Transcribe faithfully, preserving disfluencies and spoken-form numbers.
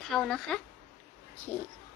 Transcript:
เทานะคะ โอเค